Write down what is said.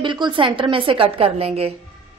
बिल्कुल सेंटर में से कट कर लेंगे।